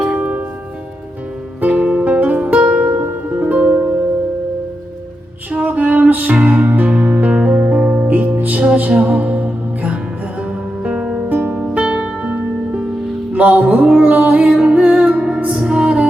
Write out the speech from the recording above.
조금씩 잊혀져 간다. 머물러 있는 사람.